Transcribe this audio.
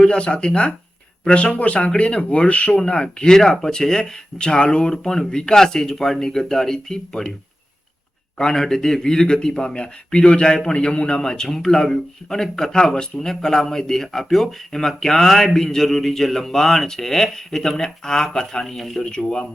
સાથેના પ્રસંગો સાંકળી અને વર્ષોના ઘેરા પછી ઝાલોર પણ વિકાસ સેજપાળની ગદ્દારીથી પડ્યું. કાનહડદે વીરગતિ પામ્યા. પીરોજાએ પણ યમુનામાં ઝંપલાવ્યું અને કથા વસ્તુને કલામય દેહ આપ્યો. એમાં ક્યાંય બિનજરૂરી જે લંબાણ છે એ તમને આ કથાની અંદર જોવા.